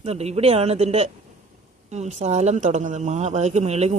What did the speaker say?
ഇതുണ്ട്, ഇവിടെയാണ് ഇതിന്റെ സാലം തുടങ്ങുന്നത്. ബാക്കി മേളിലേക്ക്.